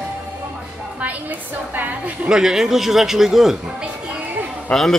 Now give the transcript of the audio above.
My English so bad. No, your English is actually good. Thank you. I understand.